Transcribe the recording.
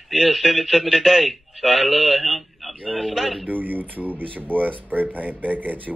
He'll send it to me today. So I love him. You know what I'm saying? Yo, what it do, YouTube? It's your boy Spray Paint back at you.